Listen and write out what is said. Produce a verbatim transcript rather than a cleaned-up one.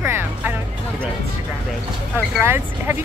I don't, I don't do Instagram. Threads. Oh, Threads? Have you